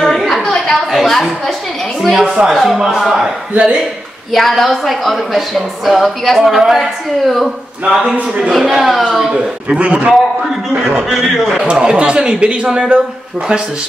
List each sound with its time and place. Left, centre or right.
0.0 s a sound: centre
0.7 s a sound: centre
2.0 s speech: centre
4.3 s speech: centre
7.8 s speech: centre
9.3 s a man's voice: right
11.1 s speech: centre
11.7 s speech: centre